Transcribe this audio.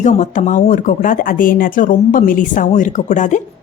மொத்தமாகவும் இருக்கக்கூடாது, அதே நேரத்தில் ரொம்ப மெலிசாகவும் இருக்கக்கூடாது.